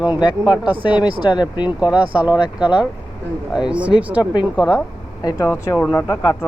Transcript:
এবং ব্যাক পার্টটা সেম স্টাইলে প্রিন্ট করা, সালোয়ার এক কালার, স্লিভসটা প্রিন্ট করা। এটা হচ্ছে ওড়নাটা কাট।